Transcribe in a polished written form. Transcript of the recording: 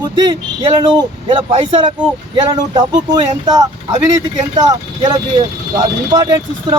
బుద్ధి ఇలా నువ్వు ఇలా పైసలకు, ఇలా నువ్వు డబ్బుకు ఎంత, అవినీతికి ఎంత ఇలా ఇంపార్టెన్స్ ఇస్తున్నావు.